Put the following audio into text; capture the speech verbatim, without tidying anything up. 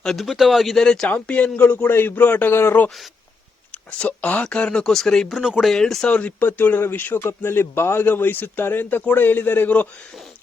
ಅದ್ಭುತವಾಗಿದ್ದಾರೆ. ಚಾಂಪಿಯನ್ಗಳು ಕೂಡ ಇಬ್ರು ಆಟಗಾರರು. ಸೊ ಆ ಕಾರಣಕ್ಕೋಸ್ಕರ ಇಬ್ರು ಕೂಡ ಎರಡ್ ಸಾವಿರದ ಇಪ್ಪತ್ತೇಳರ ವಿಶ್ವಕಪ್ನಲ್ಲಿ ಭಾಗವಹಿಸುತ್ತಾರೆ ಅಂತ ಕೂಡ ಹೇಳಿದ್ದಾರೆ ಗುರು.